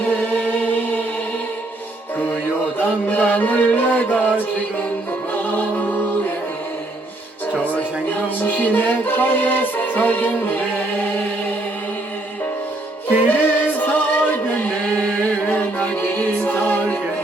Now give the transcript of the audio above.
그 요단강을 내가 지금 건넌 후에는 저 생명 시내가에 살겠네. 길이 살겠네. 나 길이 살겠네.